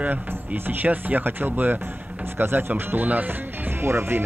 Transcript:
И сейчас я хотел бы сказать вам, что у нас скоро время.